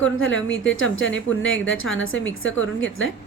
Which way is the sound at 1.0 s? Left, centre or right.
Left.